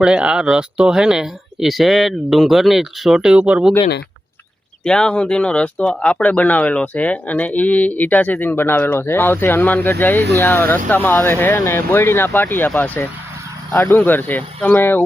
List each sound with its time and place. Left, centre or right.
0.0 s speech: centre
4.8 s speech: centre; by 15.0 s left